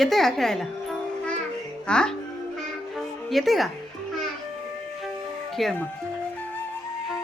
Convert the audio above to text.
येते का खेळायला? हा, येते का? खेळ मग.